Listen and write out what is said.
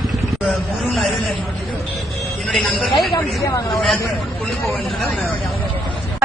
குருன்னு அறிவு அடிப்படையிலும் என்னுடைய நண்பர்கள் கொண்டு போவேன்றத.